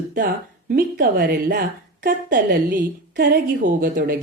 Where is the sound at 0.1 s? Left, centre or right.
Right.